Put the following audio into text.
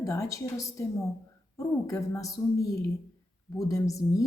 Дачі ростемо, руки в нас умілі, будем.